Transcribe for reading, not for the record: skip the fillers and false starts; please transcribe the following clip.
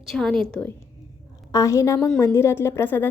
छान येतोय. आहे ना मग मंदिरातल्या प्रसादा.